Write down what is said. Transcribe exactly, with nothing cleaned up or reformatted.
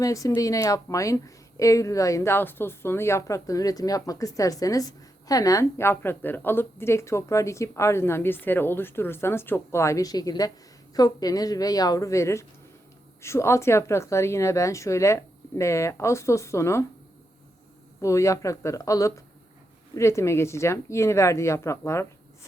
Mevsimde yine yapmayın. Eylül ayında, Ağustos sonu yapraktan üretim yapmak isterseniz hemen yaprakları alıp direkt toprağa dikip ardından bir sera oluşturursanız çok kolay bir şekilde köklenir ve yavru verir. Şu alt yaprakları yine ben şöyle e, Ağustos sonu bu yaprakları alıp üretime geçeceğim. Yeni verdiği yapraklar.